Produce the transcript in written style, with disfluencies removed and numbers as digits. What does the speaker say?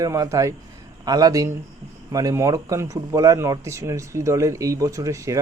মাথায় আলাদিন, মানে Moroccan footballer, North East United দলের এই বছরের সেরা।